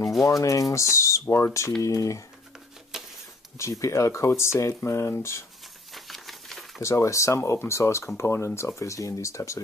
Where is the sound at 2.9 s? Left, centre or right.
Centre.